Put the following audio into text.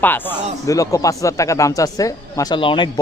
5, 2,05,000 টাকা দাম চাচ্ছে। মাশাআল্লাহ অনেক।